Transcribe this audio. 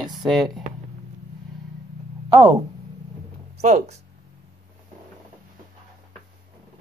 Set. Oh, folks.